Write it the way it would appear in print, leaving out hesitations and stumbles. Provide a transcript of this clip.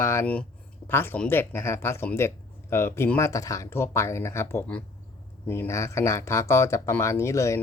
ณ พระสมเด็จนะฮะพระสมเด็จ พิมพ์มาตรฐานทั่วไปนะครับผม นี่นะขนาดพระก็จะประมาณนี้เลย